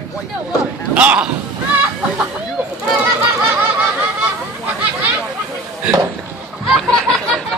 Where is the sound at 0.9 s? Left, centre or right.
Centre.